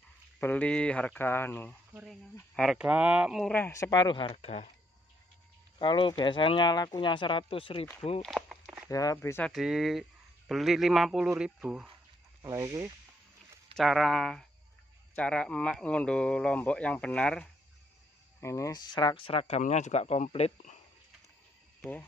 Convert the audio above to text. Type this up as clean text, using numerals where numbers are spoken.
Beli harga anu, Gorengan. Harga murah, separuh harga. Kalau biasanya lakunya 100.000 ya bisa dibeli 50.000. Lagi cara cara emak ngunduh lombok yang benar. Ini seragamnya juga komplit. Oke.